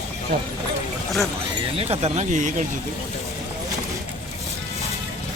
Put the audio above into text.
अरे, लय खतरनाक आहे इकडची ते.